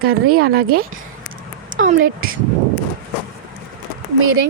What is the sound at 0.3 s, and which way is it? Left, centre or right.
Speech, right.